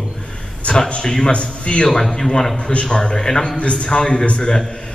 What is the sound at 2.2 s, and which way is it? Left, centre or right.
A man's voice, centre.